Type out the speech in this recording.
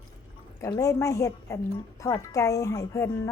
ก็เลยมาเฮ็ดอันทอดไก่ให้เพิ่นเนาะ